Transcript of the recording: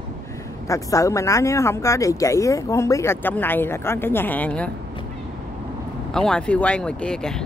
Thật sự mà nói nếu không có địa chỉ cũng không biết là trong này là có cái nhà hàng nữa. Ở ngoài freeway ngoài kia kìa.